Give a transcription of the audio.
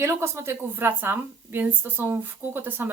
Wielu kosmetyków wracam, więc to są w kółko te same.